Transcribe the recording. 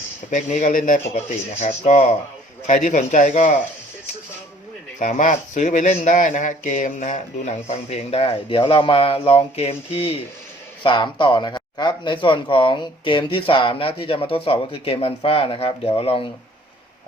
สเปคนี้ก็เล่นได้ปกตินะครับ ก็ใครที่สนใจก็ สามารถซื้อไปเล่นได้นะฮะเกมนะฮะดูหนังฟังเพลงได้ เดี๋ยวเรามาลองเกมที่ 3 ต่อนะครับครับ ในส่วนของเกมที่ 3 นะที่จะมาทดสอบก็คือเกมอัลฟานะครับ เดี๋ยวลอง